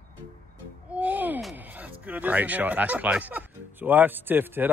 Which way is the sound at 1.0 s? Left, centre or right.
Centre.